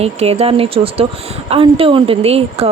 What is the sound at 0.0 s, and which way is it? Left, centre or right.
Speech, right.